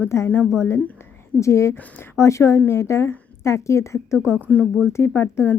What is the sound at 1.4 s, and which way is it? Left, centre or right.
A woman's voice, left.